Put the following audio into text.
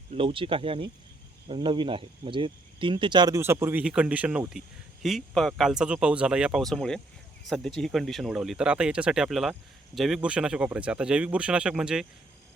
लवचिक आहे आणि नवीन आहे. म्हणजे 3 ते 4 दिवसापूर्वी ही कंडिशन नव्हती. ही कालचा जो पाऊस झाला, या पावसामुळे सध्याची ही कंडिशन उडवली. तर आता याच्यासाठी आपल्याला जैविक बुरशीनाशक वापरायचं आहे. आता जैविक बुरशीनाशक म्हणजे